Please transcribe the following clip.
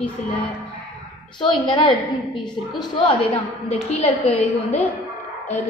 Piece இல்லை. So இங்கே தான் ரெட் பீஸ் இருக்குது. ஸோ அதே தான் இந்த கீழே இருக்க இது வந்து.